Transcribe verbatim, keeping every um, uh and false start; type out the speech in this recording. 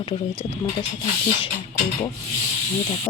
Photo রয়েছে, তোমাদের সাথে একদিন শেয়ার করবো। আমি দেখো।